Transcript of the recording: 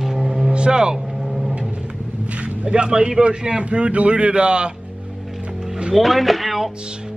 So, I got my Evo shampoo diluted 1 ounce.